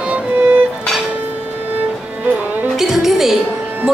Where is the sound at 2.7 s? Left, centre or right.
Centre.